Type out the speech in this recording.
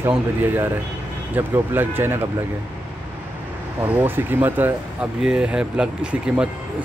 Discount पे दिया जा रहा है, जबकि वो प्लग चाइना का प्लग है। और वो उसकी कीमत अब ये है प्लग, इसकी कीमत।